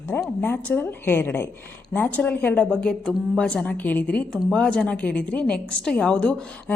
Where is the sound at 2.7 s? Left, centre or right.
Centre.